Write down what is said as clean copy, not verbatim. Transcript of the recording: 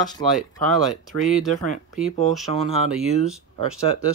Light, Prilight, three different people showing how to use or set this.